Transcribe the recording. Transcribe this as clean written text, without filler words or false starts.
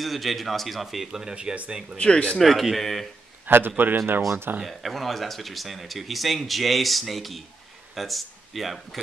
These are the Jay Janoskis on feet. Let me know what you guys think. Let me know if you guys got a pair. Had to put it in there one time. Yeah, everyone always asks what you're saying there too. He's saying Jay Snakey. That's, yeah, because.